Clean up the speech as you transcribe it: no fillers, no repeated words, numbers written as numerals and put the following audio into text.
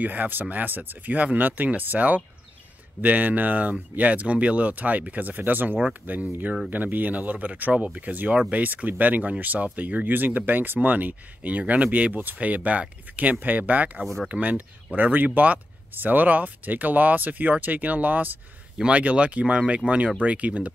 You have some assets. If you have nothing to sell, then yeah, it's going to be a little tight, because if it doesn't work, then you're going to be in a little bit of trouble, because you are basically betting on yourself that you're using the bank's money and you're going to be able to pay it back. If you can't pay it back, I would recommend whatever you bought, sell it off, take a loss if you are taking a loss. You might get lucky, you might make money or break even.